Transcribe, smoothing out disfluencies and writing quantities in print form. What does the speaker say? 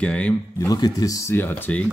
Game. You look at this CRT.